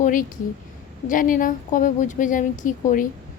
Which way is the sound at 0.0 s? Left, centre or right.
Left.